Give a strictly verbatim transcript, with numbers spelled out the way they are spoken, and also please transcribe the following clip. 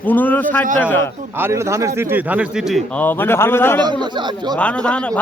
পনেরোশো ষাট টাকা। আর এগুলো ধানের সিটি, ধানের সিটি। ও, মানে ভালো ধান হলে পনেরো- ভালো ধান।